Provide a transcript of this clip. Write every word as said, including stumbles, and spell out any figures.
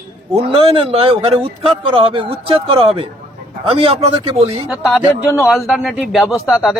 উন্নয়নের নয়, ওখানে উৎখাত করা হবে, উচ্ছেদ করা হবে। আমি আপনাদেরকে বলি, তাদের জন্য অল্টারনেটিভ ব্যবস্থা তাদের।